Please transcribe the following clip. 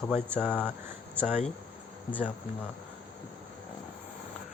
সবাই চাই যে আপনার।